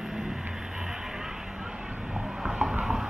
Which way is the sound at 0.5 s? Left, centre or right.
Centre.